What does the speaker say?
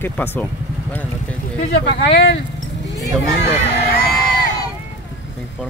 ¿Qué pasó? Buenas noches. El domingo me informó.